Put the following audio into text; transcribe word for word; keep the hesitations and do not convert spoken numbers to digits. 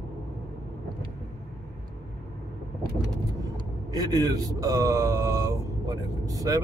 It is, uh, what is it, seven?